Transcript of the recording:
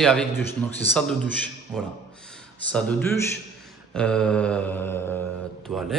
Avec douche, donc c'est salle de douche, voilà. Salle de douche, toilette.